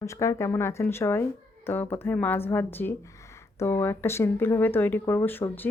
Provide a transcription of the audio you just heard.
নমস্কার, কেমন আছেন সবাই? তো প্রথমে মাছ ভাজছি। তো একটা সিম্পলভাবে তৈরি করব সবজি।